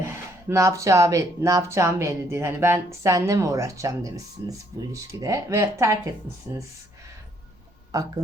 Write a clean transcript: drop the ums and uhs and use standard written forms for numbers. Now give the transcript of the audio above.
Ne yapacağım belli değil. Hani ben seninle mi uğraşacağım demişsiniz bu ilişkide ve terk etmişsiniz. Aklınıza.